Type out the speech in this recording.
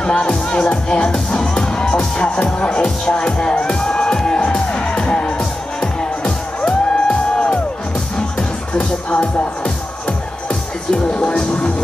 Madam Kayla Pants or capital HIM M M M. Just put your paws up, 'cause you were born.